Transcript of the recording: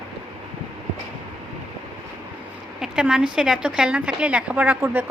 একটা মানুষের এত খেলনা থাকলে লেখাপড়া করবে।